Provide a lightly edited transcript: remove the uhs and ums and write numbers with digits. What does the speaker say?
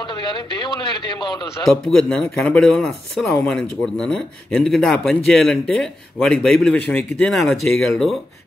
కానీ దేవుణ్ణి తిడితే ఏం బాగుంటుంది సార్? తప్పు కదా నాన్న, కనబడే వాళ్ళని అస్సలు అవమానించకూడదు నాన్న. ఎందుకంటే ఆ పని చేయాలంటే వాడికి బైబిల్ విషయం ఎక్కితేనే అలా చేయగలడు.